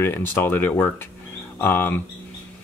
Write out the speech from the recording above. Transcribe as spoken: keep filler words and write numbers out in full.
It, installed it, it worked. Um,